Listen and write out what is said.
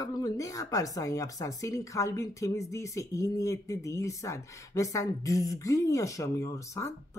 Ne yaparsan yapsan, senin kalbin temiz değilse, iyi niyetli değilsen ve sen düzgün yaşamıyorsan.